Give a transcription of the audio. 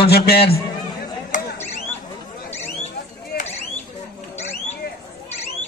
Players.